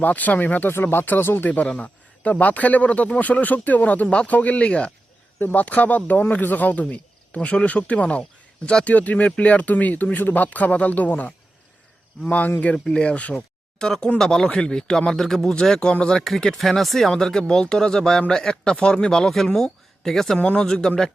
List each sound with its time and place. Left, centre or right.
0.0 s speech: left
0.7 s speech: left
1.5 s speech: left
1.7 s a sound: left
2.3 s speech: left
5.4 s speech: left
5.6 s speech: left
12.5 s speech: left
12.7 s speech: centre
16.6 s speech: centre